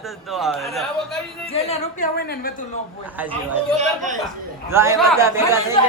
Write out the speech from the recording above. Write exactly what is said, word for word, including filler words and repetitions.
જ ન આવે જો. જેના રૂપિયા હોય ને એને વધુ લોભ હોય. સાચી વાત છે. જો અહીં બધા ભેગા થઈ ગયા.